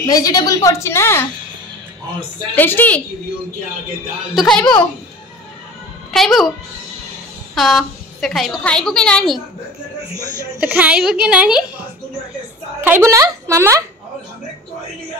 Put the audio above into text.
Vegetable ପଡିଛି ନା, tasty. ତୁ ଖାଇବୁ? ଖାଇବୁ? ହଁ, ସେ ଖାଇବ। ଖାଇବୁ କି ନାହିଁ? ତୁ ଖାଇବୁ କି ନାହିଁ? ଖାଇବୁ ନା ମାମା?